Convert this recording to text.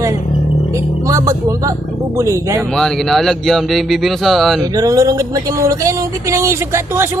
It, mga bag-o pa, bubuligan. Kaya man, ginalagyam, diri bibinusaan. Eh, lurong-lurong gad man it im ulo. Kay ano, pipinangisog ka, tuwa.